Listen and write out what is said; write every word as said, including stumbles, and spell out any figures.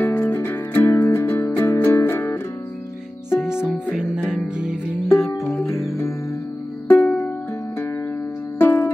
Say something, I'm giving up on you.